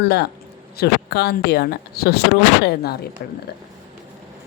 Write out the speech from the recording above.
ശുഷ്കാന്തിയാണ് ശുശ്രൂഷ എന്നറിയപ്പെടുന്നത്.